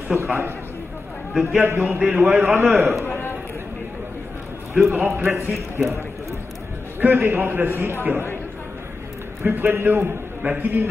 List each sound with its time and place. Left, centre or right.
0.1 s a man's voice: right
1.3 s a man's voice: centre
1.6 s a man's voice: right
2.0 s a man's voice: centre
2.4 s a man's voice: right
3.1 s a sound: left
4.7 s a man's voice: centre
5.0 s a man's voice: right
5.8 s a man's voice: centre
7.0 s a man's voice: right
9.4 s a man's voice: right